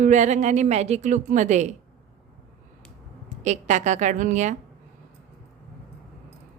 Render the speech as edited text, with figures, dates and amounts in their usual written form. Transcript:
पिवळ्या रंगाने मॅजिक लूपमध्ये एक टाका काढून घ्या.